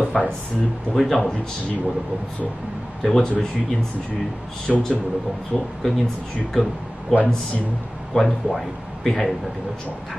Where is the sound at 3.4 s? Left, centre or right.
Centre.